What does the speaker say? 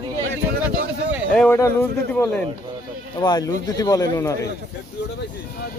এই ওইটা লুজ দিতে বলেন ও ভাই, লুজ দিতে বলেন ওনারে।